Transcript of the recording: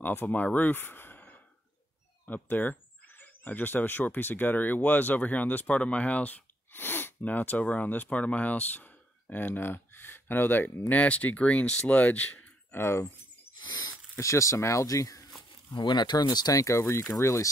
Off of my roof up there. I just have a short piece of gutter. It was over here on this part of my house. Now it's over on this part of my house. And I know that nasty green sludge, it's just some algae. When I turn this tank over, you can really